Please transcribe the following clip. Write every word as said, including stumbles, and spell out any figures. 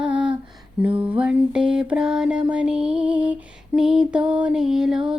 నువ్వంటే ప్రాణమని నీతోనే లో.